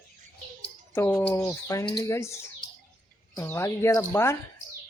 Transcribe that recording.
તો finally guys, વાગી ગયા હતા 12.